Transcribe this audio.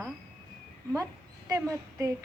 ಮತ್ತೆ ಮತ್ತೆ.